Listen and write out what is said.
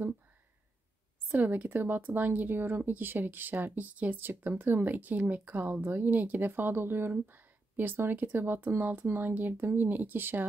Sıradaki tığ battıdan giriyorum. İkişer ikişer iki kez çıktım. Tığımda iki ilmek kaldı. Yine iki defa doluyorum. Bir sonraki tığ battının altından girdim. Yine ikişer.